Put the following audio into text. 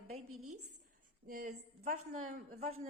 Babyliss. Ważnym